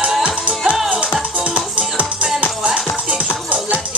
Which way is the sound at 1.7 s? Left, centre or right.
Right.